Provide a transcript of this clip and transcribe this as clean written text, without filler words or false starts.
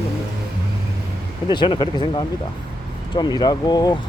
겁니다. 근데 저는 그렇게 생각합니다. 좀 일하고.